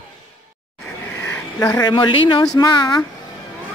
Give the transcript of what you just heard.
Los remolinos, ma.